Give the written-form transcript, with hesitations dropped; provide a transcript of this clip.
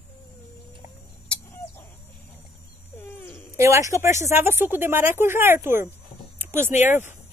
Eu acho que eu precisava suco de maracujá, Arthur. Pros nervos.